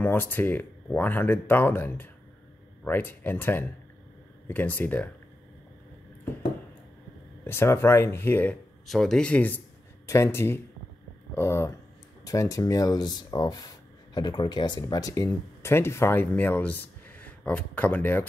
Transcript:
Almost 100,000, right? And 10, you can see there. The same applying here. So this is 20 mils of hydrochloric acid, but in 25 mils of carbon dioxide.